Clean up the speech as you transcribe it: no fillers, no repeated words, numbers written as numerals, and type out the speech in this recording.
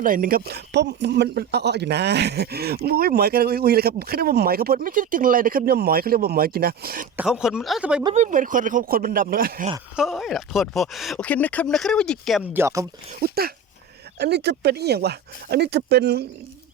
หน่อยหนึ่งครับเพราะมันอ้อๆอยู่นะ อุ้ยหมอยกันอุ้ยเลยครับเขาเรียกว่าหมอยครับไม่ใช่จริงอะไรนะครับเนี่ยหมอยเขาเรียกว่าหมอยจริงนะแต่ของคนมันอ้าวทำไมมันไม่เหมือนคนของคนมันดำนะเฮ้ยล่ะโทษพอโอเคนะครับนะเขาเรียกว่าหยิกแกมหยอกครับอุยตะ อันนี้จะเป็นอหย่างวะอันนี้จะเป็น